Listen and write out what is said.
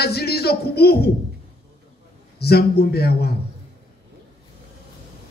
Zilizokubuhu za mgombea wao.